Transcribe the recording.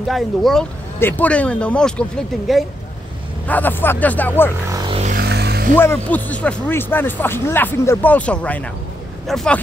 Guy in the world. They put him in the most conflicting game. How the fuck does that work? Whoever puts these referees, man, is fucking laughing their balls off right now. They're fucking